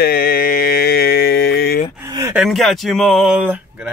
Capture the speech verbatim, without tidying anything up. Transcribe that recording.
And catch 'em all. Gonna